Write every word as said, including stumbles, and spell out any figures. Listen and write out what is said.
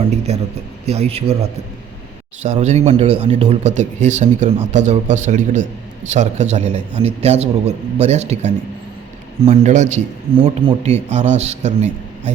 Bonding तयार होतं, ते आयुष्यभर राहतं. सार्वजनिक मंडळं आणि ढोलपथक हे समीकरण आता जवळपास सगळीकडं सारखंच झालेलं आहे आणि त्याचबरोबर बऱ्याच ठिकाणी मंडळाची मोठमोठी आरास करणे.